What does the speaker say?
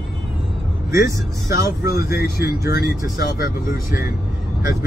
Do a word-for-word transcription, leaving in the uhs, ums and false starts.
This self-realization journey to self-evolution has been